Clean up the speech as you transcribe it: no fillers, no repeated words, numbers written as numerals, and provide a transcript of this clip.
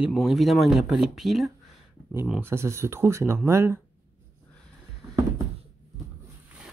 Bon, évidemment, il n'y a pas les piles. Mais bon, ça se trouve, c'est normal.